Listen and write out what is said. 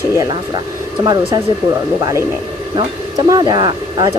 ဖြစ်ရဲ့လားဆိုတာကျမတို့ဆန်းစစ်ဖို့တော့လိုပါလိမ့်မယ်နော်။ကျမကကျ